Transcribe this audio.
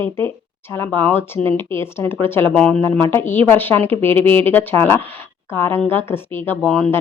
అయితే చాలా బాగా వచ్చిందండి. టేస్ట్ అనేది కూడా చాలా బాగుందన్నమాట. ఈ వర్షానికి వేడివేడిగా చాలా కారంగా క్రిస్పీగా బాగుంది.